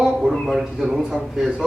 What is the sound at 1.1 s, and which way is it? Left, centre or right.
Speech, centre.